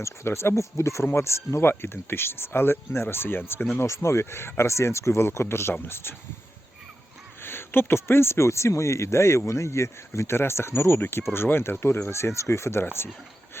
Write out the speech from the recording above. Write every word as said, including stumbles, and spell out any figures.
Федерації, або буде формуватися нова ідентичність, але не росіянська, не на основі росіянської великодержавності. Тобто, в принципі, оці мої ідеї, вони є в інтересах народу, який проживає на території Російської Федерації.